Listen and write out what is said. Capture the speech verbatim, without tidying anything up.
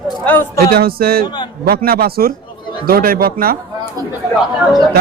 এটা হচ্ছে বকনা বাছুর, দুটাই বকনা।